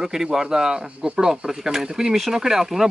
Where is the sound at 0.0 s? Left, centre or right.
Centre.